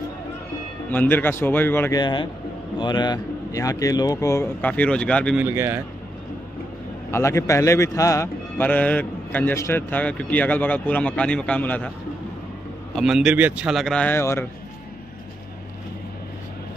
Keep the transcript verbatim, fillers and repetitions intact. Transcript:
मंदिर का शोभा भी बढ़ गया है और यहाँ के लोगों को काफ़ी रोज़गार भी मिल गया है। हालांकि पहले भी था पर कंजस्टेड था क्योंकि अगल बगल पूरा मकान ही मकान बना था। अब मंदिर भी अच्छा लग रहा है और।